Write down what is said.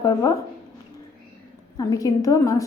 করব। আমি কিন্তু মাংস।